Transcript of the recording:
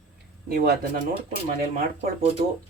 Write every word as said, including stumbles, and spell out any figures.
ನೀವು ಅದನ್ನು ನೋಡ್ಕೊಂಡು ಮನೇಲಿ ಮಾಡ್ಕೊಳ್ಬೋದು.